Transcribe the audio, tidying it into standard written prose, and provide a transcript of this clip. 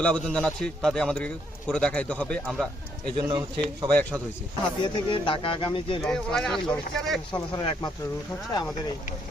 আবেদন জানাচ্ছি, তাতে আমাদেরকে করে দেখাইতে হবে। আমরা এই জন্য হচ্ছে সবাই একসাথে হয়েছি। হাতিয়া থেকে ঢাকা আগামী যে লঞ্চ আছে, লঞ্চ চলাচলের একমাত্র রুট হচ্ছে আমাদের এই।